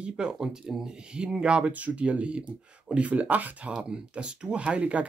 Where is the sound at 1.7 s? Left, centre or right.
Right.